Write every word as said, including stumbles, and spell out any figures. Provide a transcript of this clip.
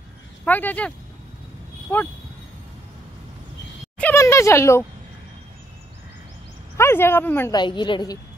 भाग जा, चल उठ। क्या बंदा चल लो, हर जगह पे मंडराएगी लड़की।